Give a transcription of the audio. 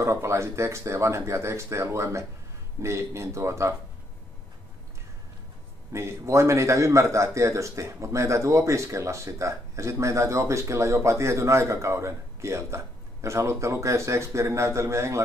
Eurooppalaisia tekstejä, vanhempia tekstejä luemme, niin voimme niitä ymmärtää tietysti, mutta meidän täytyy opiskella sitä. Ja sitten meidän täytyy opiskella jopa tietyn aikakauden kieltä. Jos haluatte lukea Shakespearen näytelmiä.